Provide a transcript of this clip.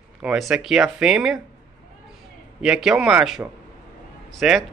Ó, essa aqui é a fêmea e aqui é o macho, ó, certo?